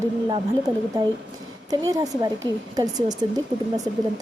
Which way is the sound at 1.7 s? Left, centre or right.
Centre.